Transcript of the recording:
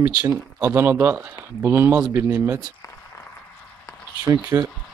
İçin Adana'da bulunmaz bir nimet. Çünkü